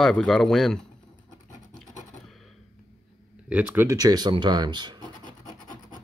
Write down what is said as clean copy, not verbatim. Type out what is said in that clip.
We got to win. It's good to chase sometimes.